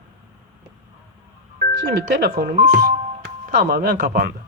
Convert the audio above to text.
Şimdi telefonumuz tamamen kapandı.